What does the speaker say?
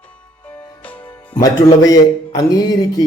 മറ്റുള്ളവയെ അംഗീകരിക്കുകയും.